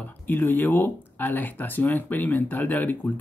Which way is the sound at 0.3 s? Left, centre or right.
Left.